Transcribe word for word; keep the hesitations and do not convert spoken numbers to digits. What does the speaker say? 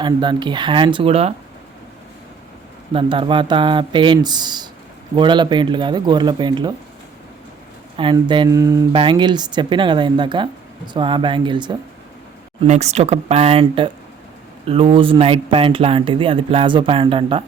And దానికి hands కూడా. దాని తర్వాత పెయింట్స్, గోడల పెయింట్లు కాదు, గోర్ల పెయింట్లు. And then bangles చెప్పినా కదా ఇందాక, సో ఆ బ్యాంగిల్స్. నెక్స్ట్ ఒక pant, loose night pant లాంటిది, అది ప్లాజో ప్యాంట్ అంట.